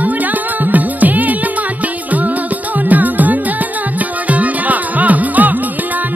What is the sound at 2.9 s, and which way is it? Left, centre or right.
Music, right.